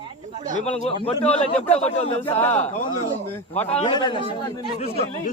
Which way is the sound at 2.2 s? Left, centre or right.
Centre.